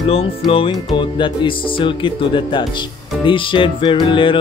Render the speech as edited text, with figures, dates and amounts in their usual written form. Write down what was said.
Long flowing coat that is silky to the touch. They shed very little.